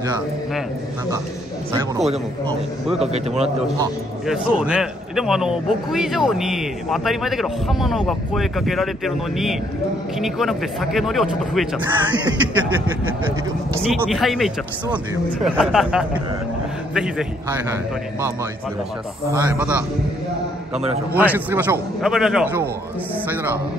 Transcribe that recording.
じゃあ、ね、なんか最後の結構でも声かけてもらってほしい。いや、そうね。でも僕以上に、まあ、当たり前だけど浜野が声かけられてるのに気に食わなくて酒の量ちょっと増えちゃった。2杯目いっちゃった。競わんでええよ。ぜひぜひ。はいはい。本当に。まあまあいつでも。はい、また頑張りましょう。応援して続けましょう。頑張りましょう。さよなら。